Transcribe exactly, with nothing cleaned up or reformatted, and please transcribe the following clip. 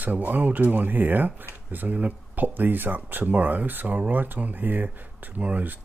So what I'll do on here is I'm gonna pop these up tomorrow. So I'll write on here tomorrow's